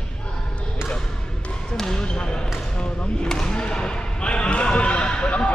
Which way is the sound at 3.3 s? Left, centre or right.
Left.